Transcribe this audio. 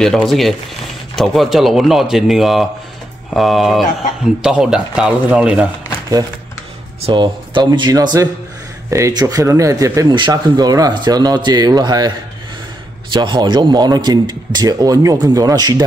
Đó sẽ cái thầu có cho là nó chỉ nửa tao hậu đặt tao nó lên nè. So tao mình chỉ nó sẽ ê chỗ khi đó này thì bên mù sát khăn cầu nè cho nó chỉ là hai cho họ giống mỏ nó chỉ thì ô nhô khăn cầu nó chỉ.